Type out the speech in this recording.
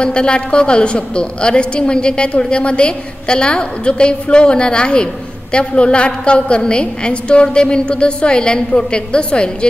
त्याला अटकाव घालू शकतो. अरेस्टिंग म्हणजे काय? थोडक्यामध्ये त्याला जो काही फ्लो होणार आहे त्या फ्लोला अटकाव करणे and store them into the soil and protect the soil. J.